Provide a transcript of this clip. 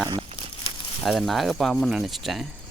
அதை நாகப்பாம்புன்னு நினச்சிட்டேன்.